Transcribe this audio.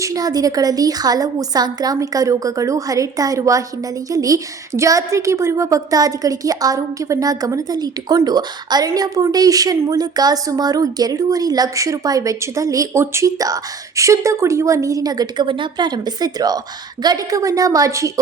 ಇತ್ತೀಚಿನ ದಿನಗಳಲ್ಲಿ ಹಲವು ಸಾಂಕ್ರಾಮಿಕ ರೋಗಗಳು ಹರಡ್ತಾ ಇರುವ ಹಿನ್ನೆಲೆಯಲ್ಲಿ ಜಾತ್ರೆಗೆ ಬರುವ ಭಕ್ತಾದಿಗಳಿಗೆ ಆರೋಗ್ಯವನ್ನ ಗಮನದಲ್ಲಿಟ್ಟುಕೊಂಡು ಅರಣ್ಯ ಫೌಂಡೇಶನ್ ಮೂಲಕ ಸುಮಾರು 2.5 ಲಕ್ಷ ರೂಪಾಯಿ ವೆಚ್ಚದಲ್ಲಿ ಉಚಿತ ಶುದ್ಧ ಕುಡಿಯುವ ನೀರಿನ ಘಟಕವನ್ನು ಪ್ರಾರಂಭಿಸಿದ್ರು. ಘಟಕವನ್ನ ಮಾಜಿ